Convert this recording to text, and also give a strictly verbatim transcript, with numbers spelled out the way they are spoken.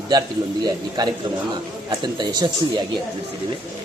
ವಿದ್ಯಾರ್ಥಿಗಳೊಂದಿಗೆ ಈ ಕಾರ್ಯಕ್ರಮವನ್ನು ಅತ್ಯಂತ ಯಶಸ್ವಿಯಾಗಿ ನಡೆಸಿದ್ದೀವಿ.